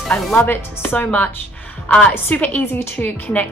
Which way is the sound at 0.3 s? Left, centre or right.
Left.